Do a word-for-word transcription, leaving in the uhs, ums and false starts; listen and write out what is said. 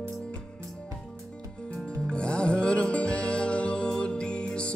I heard a melody.